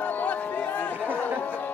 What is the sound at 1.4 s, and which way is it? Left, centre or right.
Music, left.